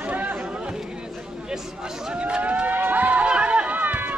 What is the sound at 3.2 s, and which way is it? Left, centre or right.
Chatter, right.